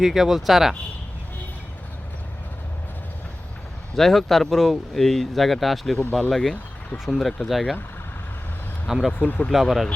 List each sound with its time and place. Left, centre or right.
0.0 s speech: centre
3.9 s speech: centre
8.9 s speech: centre
9.1 s speech: left
9.5 s speech: centre